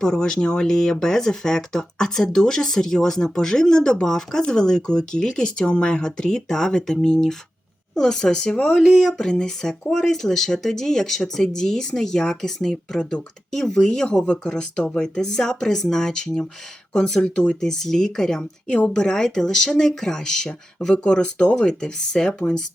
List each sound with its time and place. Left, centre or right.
0.0 s speech: centre
17.6 s speech: centre